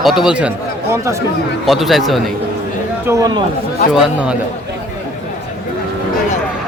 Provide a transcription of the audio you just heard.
কত বলছেন? 50 কেজি। কত চাইছে উনি? 54। 54,000।